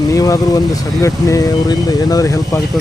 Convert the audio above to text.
ನೀವಾದರೂ ಒಂದು ಸಂಘಟನೆಯವರಿಂದ ಏನಾದರೂ ಹೆಲ್ಪ್ ಆಗ್ತದೆ.